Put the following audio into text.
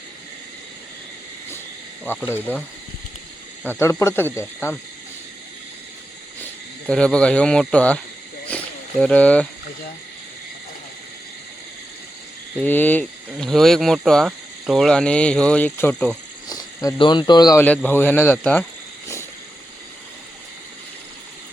वाकडं इथं हा तडपडतं किती आहे, थांब. तर हे बघा, ह्यो मोठो हा. तर हे ह्यो एक मोठो हा टोळ आणि ह्यो एक छोटो. दोन टोळ गावल्यात भाऊ ह्यांना जाता.